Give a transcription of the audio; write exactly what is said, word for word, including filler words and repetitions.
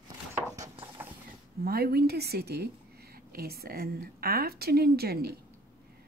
My Winter City is an afternoon journey.